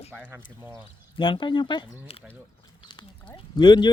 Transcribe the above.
ไปทำสิมอ ย่างไป ย่างไป อันนี้ไปโลด ยืน ยืน